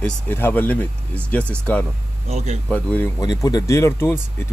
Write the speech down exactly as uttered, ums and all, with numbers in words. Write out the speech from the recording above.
It's, it have a limit. It's just a scanner. Okay. But when you, when you put the dealer tools, it.